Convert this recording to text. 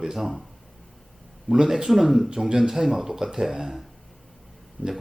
그래서 물론 액수는 종전 차임하고 똑같아. 이제.